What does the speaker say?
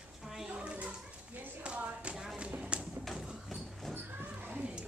Triangles. Yes, you are. Diamonds.